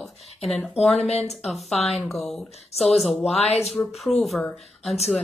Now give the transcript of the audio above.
and an ornament of fine gold. So is a wise reprover unto